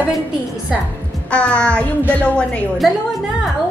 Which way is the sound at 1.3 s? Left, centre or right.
Centre.